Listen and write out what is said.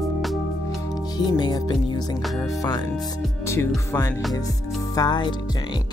He may have been using her funds to fund his side jank.